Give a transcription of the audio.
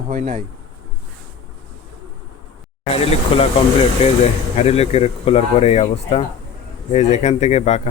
হয় নাই। হাইড্রোলিক খোলা কমপ্লিট। এই যে হাইড্রোলিকের খোলার পরে এই অবস্থা। এই যে এখান থেকে বাঁকা।